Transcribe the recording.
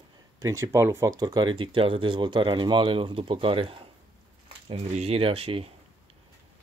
Principalul factor care dictează dezvoltarea animalelor, după care îngrijirea și